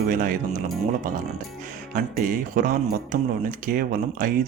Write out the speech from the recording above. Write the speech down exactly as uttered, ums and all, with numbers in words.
వేల ఐదు వందల మూల పదాలు ఉంటాయి. అంటే ఖురాన్ మొత్తంలోనే కేవలం ఐదు.